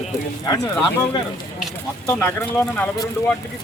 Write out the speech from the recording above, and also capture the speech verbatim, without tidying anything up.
ఏమండి రాంబాబు గారు, మొత్తం నగరంలోనే నలభై రెండు వార్డులకి.